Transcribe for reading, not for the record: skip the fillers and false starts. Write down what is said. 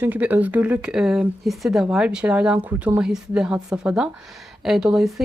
Çünkü bir özgürlük hissi de var. Bir şeylerden kurtulma hissi de had safhada. Dolayısıyla.